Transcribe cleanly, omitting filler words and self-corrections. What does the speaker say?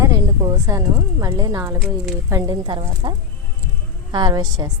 2 కోసాను, మళ్ళీ 4 ఇవి పండిన తర్వాత హార్వెస్ట్ చేస్తాను.